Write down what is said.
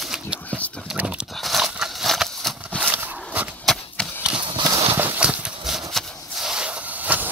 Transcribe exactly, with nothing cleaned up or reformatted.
Делается тогда вот так.